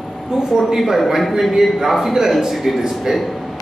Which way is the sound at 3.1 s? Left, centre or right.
Centre.